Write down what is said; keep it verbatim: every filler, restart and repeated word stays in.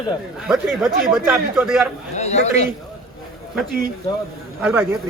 બત્રીસ, પચીસ, પચાસ, પિચોતેર, તેત્રીસ, પચીસ. હાલ ભાઈ, તેત્રીસ.